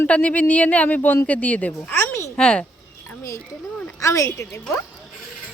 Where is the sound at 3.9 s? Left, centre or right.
Left.